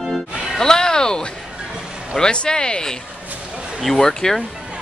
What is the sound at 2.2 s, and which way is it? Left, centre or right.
Speech, left.